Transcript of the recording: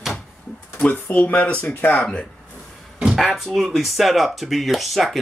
With full medicine cabinet. Absolutely set up to be your second